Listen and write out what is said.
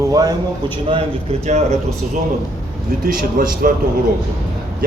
Починаємо відкриття ретро-сезону 2024 року.